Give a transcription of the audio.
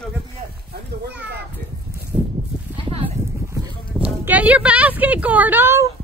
Get your basket, Gordo.